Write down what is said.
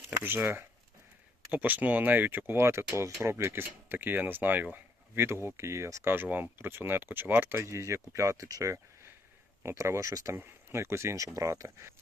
Як вже, ну, почну нею тюкувати, то зроблю якісь такі, я не знаю, відгук і скажу вам про цю нитку, чи варто її купляти, чи, ну, треба щось там, ну, якусь іншу брати.